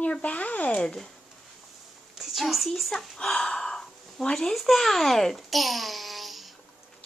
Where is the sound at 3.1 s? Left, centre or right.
Centre.